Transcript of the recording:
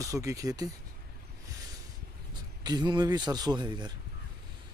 सरसों की खेती, गेहूं में भी सरसों है इधर।